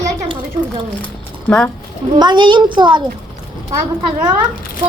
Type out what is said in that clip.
Yerken tadı çok güzel oluyor. Ne? Ben yiyeyim hadi. Bak bu tadına bak.